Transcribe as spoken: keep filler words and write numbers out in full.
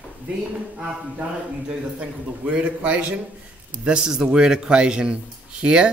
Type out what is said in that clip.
Then, after you've done it, you do the thing called the word equation. This is the word equation here.